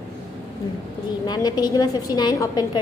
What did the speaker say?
जी ma'am ने page number 59 open कर।